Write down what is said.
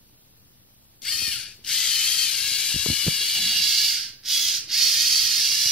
(no speech)